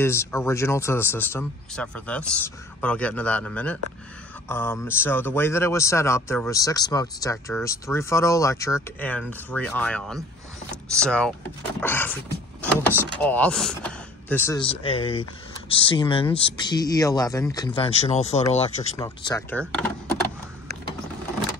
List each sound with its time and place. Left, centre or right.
0.0 s a man's voice: centre
19.0 s a man's voice: centre